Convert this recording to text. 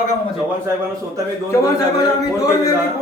चव्हाण साहेबांना स्वतः मी दोन दिवस चव्हाण साहेबांना आम्ही झाले फोन केलेला. दोन वेळी.